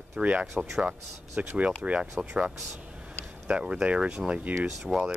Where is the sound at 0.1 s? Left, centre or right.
Right.